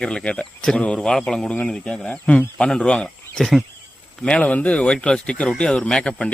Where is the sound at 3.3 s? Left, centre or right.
Centre.